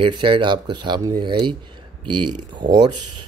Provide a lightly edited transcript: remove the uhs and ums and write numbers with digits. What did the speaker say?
Side आपके सामने है कि हॉर्स।